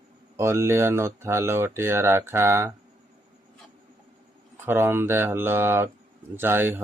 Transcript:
অল্লিয়নুত্থাল উঠিয়ে রাখা। খরন্দেহলক যাই।